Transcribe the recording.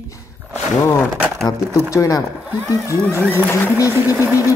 Rồi, nào tiếp tục chơi nào.